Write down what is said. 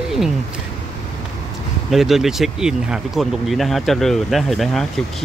เราจะเดินไปเช็คอินฮะทุกคนตรงนี้นะฮะเจริญนะเห็นไหมฮะเข